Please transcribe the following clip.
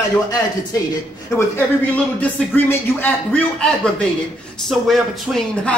You're agitated. And with every little disagreement, you act real aggravated. Somewhere between high.